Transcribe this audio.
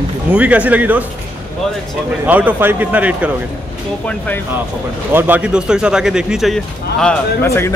Movie कैसी लगी दोस्त? बहुत अच्छी। आउट ऑफ 5 कितना रेट करोगे? 4.5। हाँ, 4.5। और बाकी दोस्तों के साथ आके देखनी चाहिए? हाँ, मैं सेकंड।